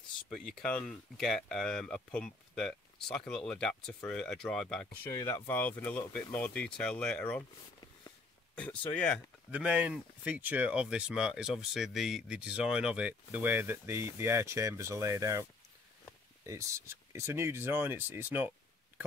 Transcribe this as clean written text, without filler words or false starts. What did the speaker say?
But you can get a pump that's like a little adapter for a dry bag. I'll show you that valve in a little bit more detail later on. So yeah, the main feature of this mat is obviously the design of it, the way that the air chambers are laid out. It's a new design. It's not